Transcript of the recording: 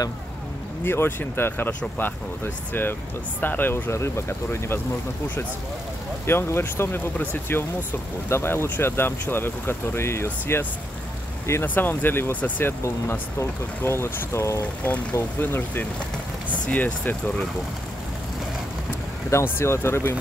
не очень-то хорошо пахнула. То есть старая уже рыба, которую невозможно кушать. И он говорит, что мне выбросить ее в мусорку? Давай лучше я дам человеку, который ее съест. И на самом деле его сосед был настолько голод, что он был вынужден съесть эту рыбу. Когда он съел эту рыбу, ему